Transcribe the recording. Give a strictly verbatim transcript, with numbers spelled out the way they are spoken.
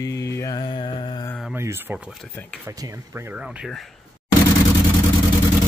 Uh, I'm gonna use the forklift, I think, if I can bring it around here.